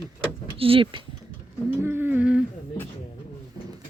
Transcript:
Jip. Ne işe yarıyor?